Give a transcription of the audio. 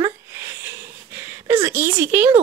This is an easy game to